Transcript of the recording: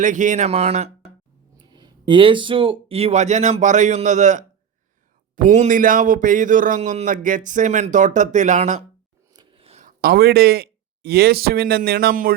ബലഹീനമാണ്. യേശു ഈ വചനം പറയുന്നത് പൂനിലാവ് പെയ്തിറങ്ങുന്ന ഗെത്സെമൻ തോട്ടത്തിലാണ്. അവിടെ യേശുവിന്റെ നിണം.